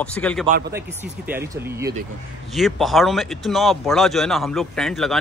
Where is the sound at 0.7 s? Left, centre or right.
Centre.